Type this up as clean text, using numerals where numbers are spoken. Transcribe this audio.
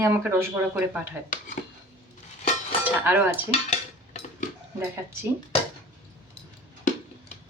আমাকে রসবড়া করে পাঠায়। আচ্ছা, আরও আছে, দেখাচ্ছি।